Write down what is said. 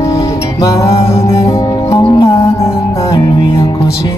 마음은 엄마는 날 위한 거지.